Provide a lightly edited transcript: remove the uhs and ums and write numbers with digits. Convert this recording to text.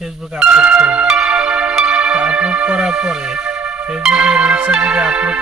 ফেসবুকে আপলোড করব। আপলোড করার পরে ফেসবুকে রিলসটা যদি আপলোড।